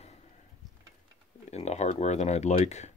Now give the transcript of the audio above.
in the hardware than I'd like.